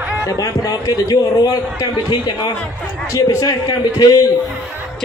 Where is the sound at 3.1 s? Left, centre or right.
Left.